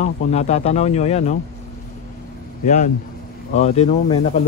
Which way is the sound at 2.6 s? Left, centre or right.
Left.